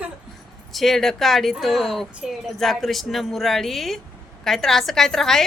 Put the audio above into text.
छेड काढितो छेड तुझा कृष्ण मुराळी, काय तर असं काय तर आहे.